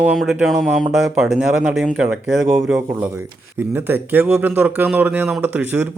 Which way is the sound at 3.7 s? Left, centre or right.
Right.